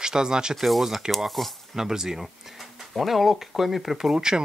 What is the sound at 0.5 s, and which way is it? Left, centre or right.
Speech, centre.